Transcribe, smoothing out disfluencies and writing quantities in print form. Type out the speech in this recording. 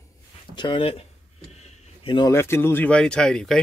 Turn it. You know, lefty loosey, righty tighty, okay?